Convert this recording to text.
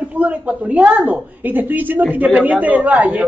El fútbol ecuatoriano. Y te estoy diciendo que Independiente del Valle.